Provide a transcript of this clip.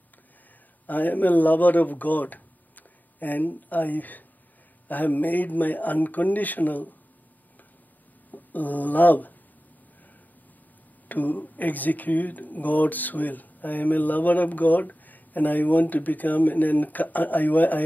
I am a lover of God, and I have made my unconditional love to execute God's will. I am a lover of God, and I want to become I